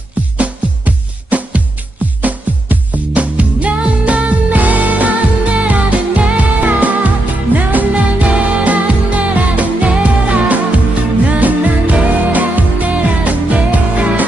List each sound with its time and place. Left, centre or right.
0.4 s music: right